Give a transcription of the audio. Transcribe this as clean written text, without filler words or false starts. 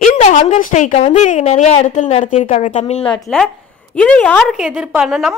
இந்த ஹங்கர் ஸ்ட்ரைக்கை வந்து இன்னைக்கு நிறைய இடத்துல நடத்தியிருக்காங்க தமிழ்நாட்டில். இது யாருக்கு எதிர்ப்பானா, நம்ம